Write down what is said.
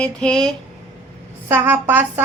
हे 6, 5, 6.